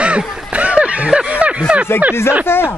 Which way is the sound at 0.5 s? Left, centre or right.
Right.